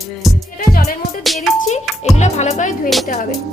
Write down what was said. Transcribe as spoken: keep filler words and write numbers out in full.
এটা জলের মধ্যে দিয়ে দিচ্ছি, এগুলো ভালো করে ধুয়ে নিতে হবে।